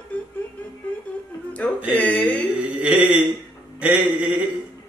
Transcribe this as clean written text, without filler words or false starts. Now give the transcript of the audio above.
Okay. Hey, hey, hey.